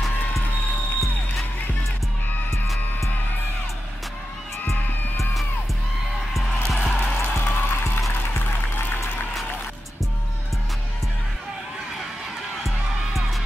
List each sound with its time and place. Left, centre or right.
6.3 s music: centre
6.9 s music: left
7.3 s music: left
12.6 s music: centre